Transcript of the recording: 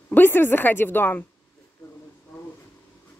Быстро заходи в дом.